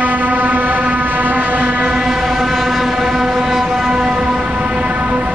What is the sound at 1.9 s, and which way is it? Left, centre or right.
Ship, centre.